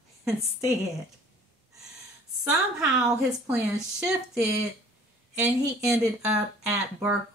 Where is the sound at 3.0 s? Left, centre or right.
Centre.